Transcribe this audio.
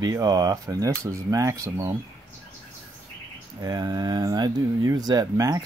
Be off, and this is maximum. And I do use that max.